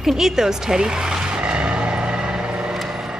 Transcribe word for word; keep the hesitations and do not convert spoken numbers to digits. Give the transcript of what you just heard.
Can eat those, Teddy.